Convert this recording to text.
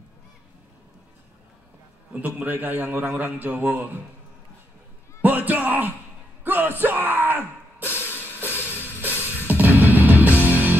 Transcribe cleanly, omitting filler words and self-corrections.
Untuk mereka yang orang-orang Jawa, bocah gosong.